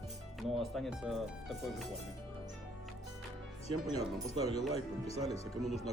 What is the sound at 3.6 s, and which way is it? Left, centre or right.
Speech, centre.